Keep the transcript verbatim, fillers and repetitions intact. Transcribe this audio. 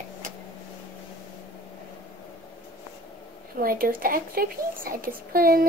And what I do with the extra piece, I just put it in.